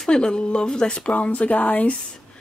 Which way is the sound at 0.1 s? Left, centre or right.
Left.